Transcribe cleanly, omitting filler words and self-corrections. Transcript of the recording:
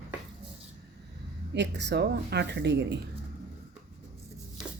108 degree.